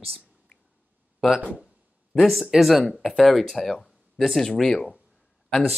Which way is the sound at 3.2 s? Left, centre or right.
Centre.